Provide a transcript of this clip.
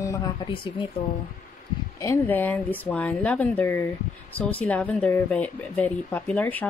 Makaka-receive nito. And then, this one, lavender. So, si lavender, very popular siya.